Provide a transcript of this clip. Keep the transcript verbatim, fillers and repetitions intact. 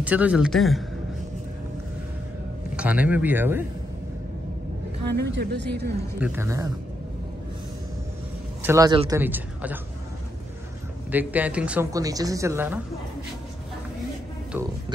नीचे तो चलते हैं, खाने में भी है वे। खाने में छोटो सीट होनी चाहिए। देते हैं ना यार। चला चलते हैं नीचे, आजा देखते हैं। I think so हमको नीचे से चलना है ना, तो।